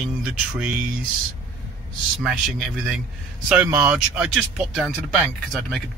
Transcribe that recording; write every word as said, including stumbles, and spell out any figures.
The trees, smashing everything. So Marge, I just popped down to the bank because I had to make a